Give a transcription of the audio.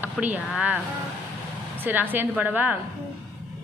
அப்படியா? சரி, நான் சேர்ந்து பாடவா?